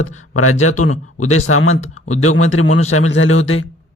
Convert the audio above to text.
राज्यातून उदय सामंत उद्योगमंत्री म्हणून सामील झाले होते.